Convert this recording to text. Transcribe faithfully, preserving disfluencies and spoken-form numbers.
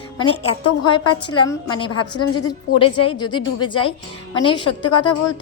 মানে এত ভয় পাচ্ছিলাম, মানে ভাবছিলাম যদি পড়ে যাই, যদি ডুবে যাই, মানে সত্যি কথা বলতে।